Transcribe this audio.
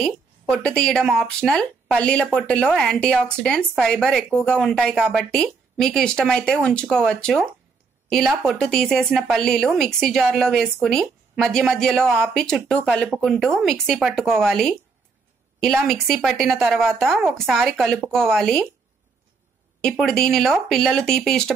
పొట్టు తీయడం ఆప్షనల్. పల్లీల పొట్టులో anti oxidants, fibre ఎక్కువగా ఉంటాయి కాబట్టి మీకు ఇష్టమైతే ఉంచుకోవచ్చు. ఇలా పొట్టు తీసేసిన పల్లీలు మిక్సీ జార్లో వేసుకుని మధ్య మధ్యలో ఆపి చుట్టూ కలుపుకుంటూ మిక్సీ పట్టుకోవాలి. ఇలా మిక్సీ పట్టిన తర్వాత ఒకసారి కలుపుకోవాలి. ఇప్పుడు దీనిలో పిల్లలు తీపి